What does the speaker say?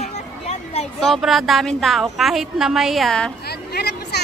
Sobra daming tao. Kahit na may